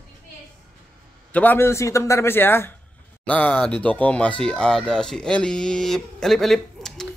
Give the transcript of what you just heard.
Coba ambil si hitam ntar, Mas ya. Nah, di toko masih ada si Elip. Elip, Elip.